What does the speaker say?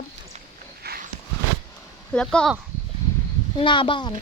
แล้วก็ หน้าบ้าน